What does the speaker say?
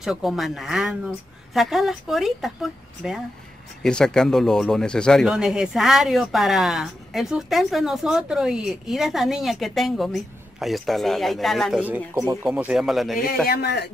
Chocomanano, sacar las coritas, pues, vean. Ir sacando lo necesario. Lo necesario para el sustento de nosotros y de esa niña que tengo, mijo. Ahí está la nenita, sí. ¿Cómo se llama la nenita? Ella se llama